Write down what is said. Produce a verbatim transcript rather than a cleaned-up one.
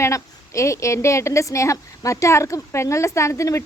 വേണം. ഏയ്, എന്റെ ഏട്ടന്റെ സ്നേഹം മറ്റാർക്കും പെങ്ങളുടെ സ്ഥാനത്തിന് വിട്ടു.